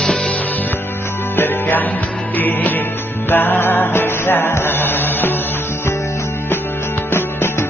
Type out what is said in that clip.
Berganti bahasa.